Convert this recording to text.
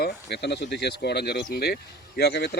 విత్తన శుద్ధి చేసుకోవడం జరుగుతుంది. ఈ యొక్క విత్తన